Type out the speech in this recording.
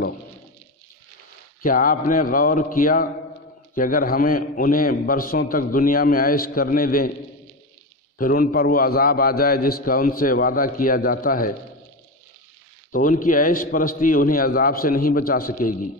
क्या आपने गौर किया कि अगर हमें उन्हें बरसों तक दुनिया में ऐश करने दें, फिर उन पर वो अज़ाब आ जाए जिसका उनसे वादा किया जाता है, तो उनकी ऐश परस्ती उन्हें अज़ाब से नहीं बचा सकेगी।